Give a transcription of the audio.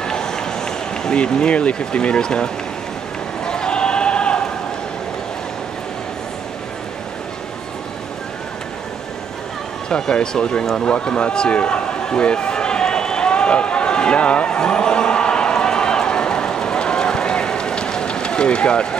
Lead nearly 50 meters now. Takai soldiering on Wakamatsu with up now. Okay, we've got